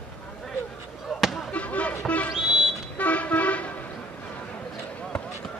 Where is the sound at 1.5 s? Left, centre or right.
Left.